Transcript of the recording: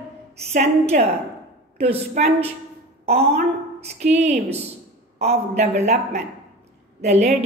Center to spend on schemes of development. The lady.